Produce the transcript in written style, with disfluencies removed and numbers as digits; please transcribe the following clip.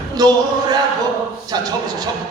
노라고. 자, 저부터.